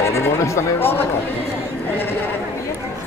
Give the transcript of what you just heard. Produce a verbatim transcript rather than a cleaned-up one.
Det var nästan.